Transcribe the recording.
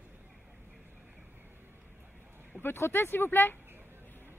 On peut trotter, s'il vous plaît?